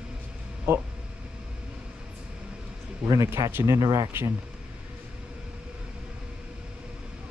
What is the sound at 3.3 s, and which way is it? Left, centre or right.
Speech, right.